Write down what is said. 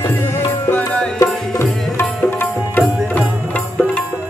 ریت بنائی اے۔ بدنام۔